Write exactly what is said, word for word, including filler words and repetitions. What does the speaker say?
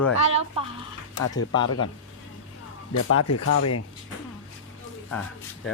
ด้วย ปลาแล้วปลา อ่ะถือปลาไปก่อน เดี๋ยวป้าถือข้าวไปเอง อ่ะเดี๋ยว